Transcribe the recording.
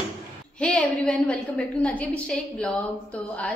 Hey everyone, welcome back to Nazia Abhishek blog. तो आज